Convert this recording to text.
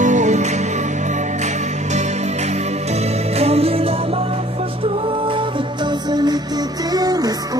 Kan du la meg forstå? Vi danser litt i dine sko.